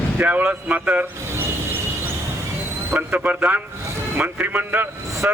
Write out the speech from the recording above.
त्यावेळेस मात्र पंतप्रधान, मंत्रिमंडळ.